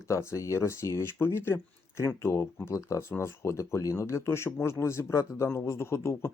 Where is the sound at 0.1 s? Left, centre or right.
Left.